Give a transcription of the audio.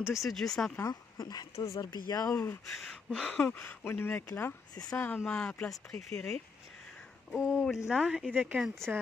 Dessous du sapin نحطو الزربيه والماكله، c'est ça ma place préférée. ولا إذا كانت.